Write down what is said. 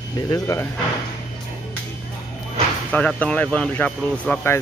Beleza, galera? O pessoal já estão levando já para os locais.